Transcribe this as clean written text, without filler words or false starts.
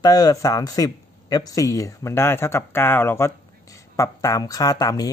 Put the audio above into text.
เตอร์ 30 F4 มันได้เท่ากับ 9 เราก็ ปรับตามค่าตามนี้